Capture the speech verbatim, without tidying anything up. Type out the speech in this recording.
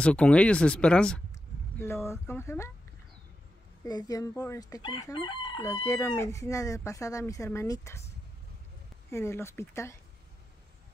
Pasó con ellos, Esperanza? Los, ¿cómo se llama? Les dio, este, ¿cómo se llama? Los dieron medicina de pasada a mis hermanitos en el hospital.